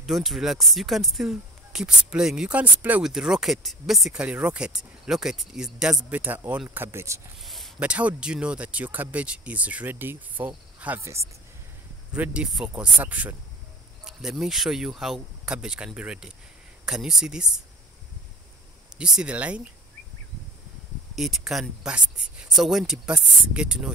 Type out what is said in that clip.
Don't relax. You can still keep spraying. You can spray with the Rocket. Basically, Rocket does better on cabbage. But how do you know that your cabbage is ready for harvest, ready for consumption? Let me show you how cabbage can be ready. Can you see this? Do you see the line? It can burst. So when it bursts, get to know.